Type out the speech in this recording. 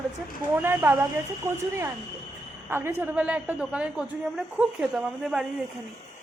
বোন আর বাবা গেছে কচুরি আনতে। আগে ছোটোবেলায় একটা দোকানের কচুরি আমরা খুব খেতাম আমাদের বাড়ির এখানে।